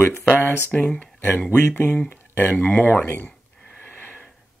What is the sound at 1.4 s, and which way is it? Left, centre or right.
Speech, left.